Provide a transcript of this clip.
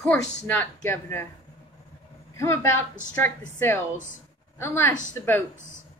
"Course not, governor. Come about and strike the sails, unlash the boats.